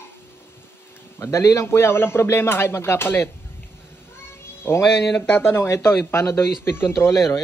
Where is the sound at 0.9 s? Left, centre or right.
Left.